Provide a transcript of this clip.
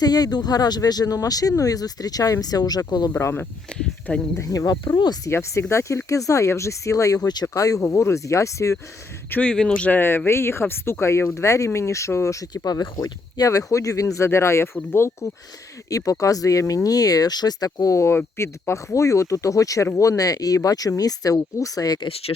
Я йду в гараж, вижену машину і зустрічаємося уже коло брами. Та не вопрос, я завжди тільки за. Я вже сіла, його чекаю, говорю з Ясією. Чую, він уже виїхав, стукає у двері мені, що типа виходь. Я виходжу, він задирає футболку і показує мені щось таке під пахвою, от у того червоне, і бачу місце укуса якесь чи.